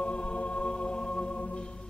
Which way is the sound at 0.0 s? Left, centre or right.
Left.